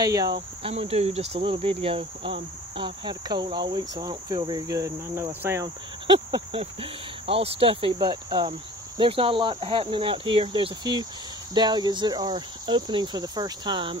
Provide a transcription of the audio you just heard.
Hey y'all, I'm going to do just a little video. I've had a cold all week, so I don't feel very good, and I know I sound all stuffy, but there's not a lot happening out here. There's a few dahlias that are opening for the first time.